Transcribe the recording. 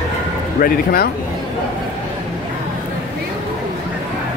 Ready to come out?